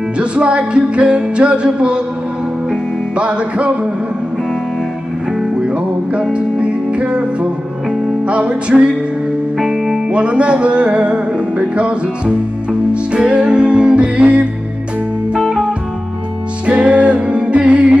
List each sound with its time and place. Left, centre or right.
0.2 s music: right
3.2 s music: right
5.6 s music: right
8.3 s music: right
9.6 s music: centre
10.1 s music: right
16.6 s music: right